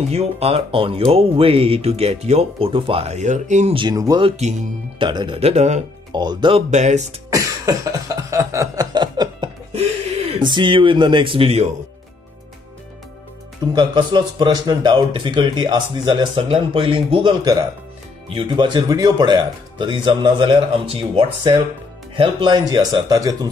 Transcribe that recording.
You are on your way to get your Autofire engine working. Da-da-da-da-da. All the best. See you in the next video. तुमकां कसलोच प्रश्न, doubt, difficulty आसली जाल्यार सगळ्यान पयलीं Google करात, युट्यूबाचेर व्हिडिओ पळयात. तरी जमना जाल्यार आमची व्हॉट्सएप हेल्पलायन जी आसा ताचेर.